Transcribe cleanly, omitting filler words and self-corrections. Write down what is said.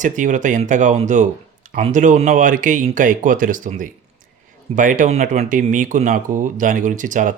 తీవ్రత ఎంతగా ఉందో అందులో ఉన్న వారికే ఇంకా ఎక్కువ తెలుస్తుంది. బయట ఉన్నటువంటి మీకు నాకు దాని గురించి చాలా.